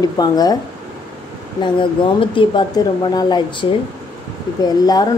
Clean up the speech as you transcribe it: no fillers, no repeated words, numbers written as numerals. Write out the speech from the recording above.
நிற்பாங்க. நாங்கள் கோமதியை பார்த்து ரொம்ப நாள் ஆயிடுச்சு. இப்போ எல்லோரும்.